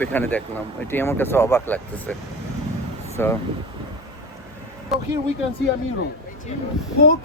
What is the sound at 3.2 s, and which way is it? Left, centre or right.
Speech, centre.